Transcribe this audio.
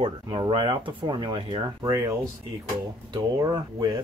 I'm going to write out the formula here. Rails equal door width.